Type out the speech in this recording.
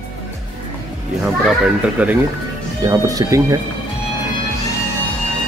यहाँ पर आप एंटर करेंगे, यहाँ पर सिटिंग है।